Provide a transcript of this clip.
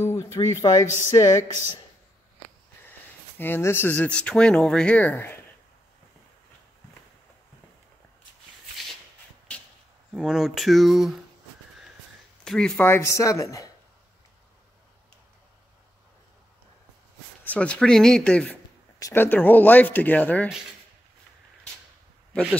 356. And this is its twin over here. 102 357. So it's pretty neat. They've spent their whole life together, but the